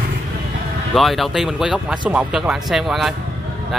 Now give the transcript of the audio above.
Rồi đầu tiên mình quay góc mã số 1 cho các bạn xem các bạn ơi.